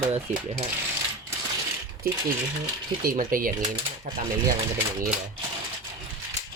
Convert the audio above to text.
บอร์ 10เลยฮะ ที่จริงมันเป็นอย่างนี้นะฮะ ถ้าตามในเรื่องมันจะเป็นอย่างนี้เลย